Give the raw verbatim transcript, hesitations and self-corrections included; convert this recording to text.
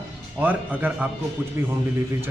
और अगर आपको कुछ भी होम डिलीवरी चाहिए।